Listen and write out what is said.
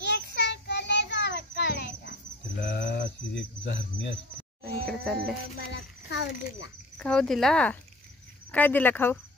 एक सर्कल लय जोरात काढायचा. तिला अशी एक झारणी असते. इकडे चालले. मला खाऊ दिला. खाऊ दिला? काय दिला खाऊ?